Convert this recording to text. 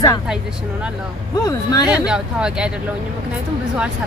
Monetization ሆኗል። አዎ። ጎበዝ ማርያም። ያው ታዋቂ አይደለሁኝም፣ ምክንያቱም ብዙ አልሰራም።